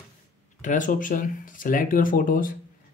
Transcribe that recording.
Trash option, select your photos.